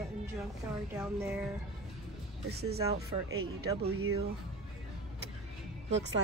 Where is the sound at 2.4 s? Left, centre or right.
Right.